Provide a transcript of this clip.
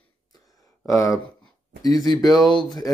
Easy build.